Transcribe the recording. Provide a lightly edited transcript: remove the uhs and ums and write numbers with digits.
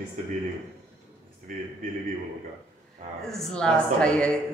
Niste bili vi uloga. Zlata je.